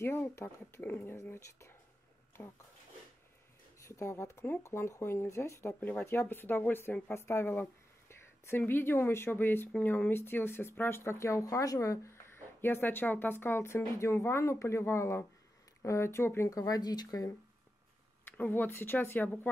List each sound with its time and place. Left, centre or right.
0.0 s speech: left
0.8 s speech: left
1.3 s speech: left
3.8 s speech: left
5.9 s speech: left
7.2 s speech: left
8.1 s speech: left
11.1 s speech: left
12.3 s speech: left
18.2 s speech: left